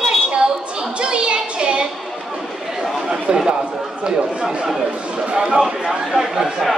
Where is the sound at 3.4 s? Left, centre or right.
Right.